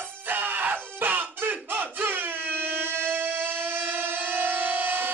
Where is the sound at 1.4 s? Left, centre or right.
Right.